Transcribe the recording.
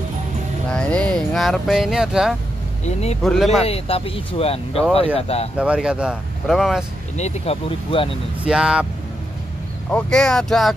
Nah, ini ngarepe ini ada Ini burle tapi hijauan, enggak variegata. Iya, enggak variegata. Berapa, Mas? Ini 30 ribuan ini. Siap. Oke, ada.